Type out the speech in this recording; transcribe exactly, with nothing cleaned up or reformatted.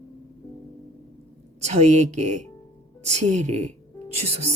저희에게 지혜를 주소서.